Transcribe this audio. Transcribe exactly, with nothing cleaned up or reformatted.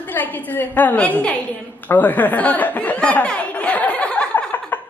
ാക്കി വെച്ചത് എന്റെ ഐഡിയ ആണ്. ഓ. Sorry, എന്റെ ഐഡിയ.